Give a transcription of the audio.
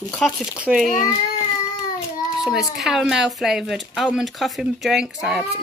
Some cottage cream, some of this caramel flavoured almond coffee drinks. I absolutely